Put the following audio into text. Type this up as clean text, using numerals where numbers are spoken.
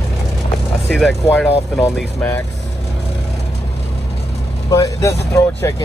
I see that quite often on these Macks. But it doesn't throw a check